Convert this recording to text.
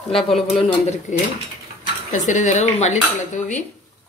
நல்லா பொழு பொழுன்னு வந்திருக்கு. இப்போ சிறிதளவு மல்லித்தழை தூவி.